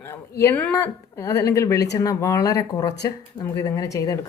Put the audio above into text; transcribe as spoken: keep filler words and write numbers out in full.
എണ്ണ അതല്ലെങ്കിൽ വെളിച്ചെണ്ണ വളരെ കുറച്ച് നമുക്കിതെങ്ങനെ ചെയ്തെടുക്കാം.